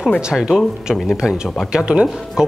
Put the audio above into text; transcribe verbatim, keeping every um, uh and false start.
거품의 차이도 좀 있는 편이죠. 마끼아또는.